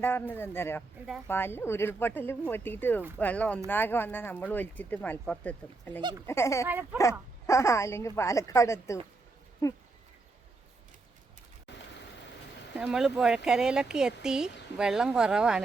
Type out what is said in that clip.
പറഞ്ഞത് എന്താ അറിയോ? പല ഉരുൾപൊട്ടലും പൊട്ടിയിട്ട് വെള്ളം ഒന്നാകെ വന്നാൽ നമ്മൾ ഒലിച്ചിട്ട് മലപ്പുറത്തെത്തും, അല്ലെങ്കിൽ പാലക്കാടെത്തും. നമ്മൾ പുഴക്കരയിലൊക്കെ എത്തി. വെള്ളം കുറവാണ്.